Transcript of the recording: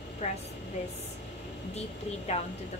Press this deeply down to the